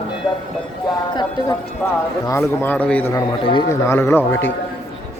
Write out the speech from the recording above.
నాలుగు మాడ వీధులు అనమాట ఇవి. నాలుగులో ఒకటి.